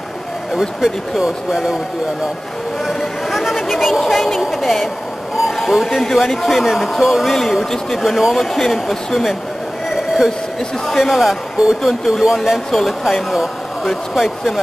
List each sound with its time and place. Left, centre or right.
0.6 s speech: centre
2.9 s a woman's voice: centre
9.8 s a sound: centre
10.9 s speech: centre